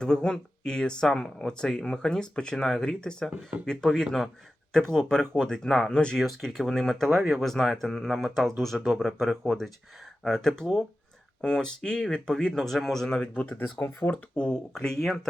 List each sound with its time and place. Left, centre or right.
0.0 s speech: centre
2.6 s speech: centre
3.0 s speech: centre
3.2 s speech: right
3.7 s speech: centre
6.1 s speech: centre
8.0 s speech: centre
8.4 s speech: centre
12.5 s speech: centre
13.2 s speech: left
14.3 s speech: centre